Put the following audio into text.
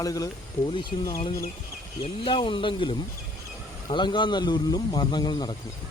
ആളുകൾ, പോലീസിൽ നിന്ന് ആളുകൾ എല്ലാം ഉണ്ടെങ്കിലും അലങ്കാനല്ലൂരിലും മരണങ്ങൾ നടക്കുന്നു.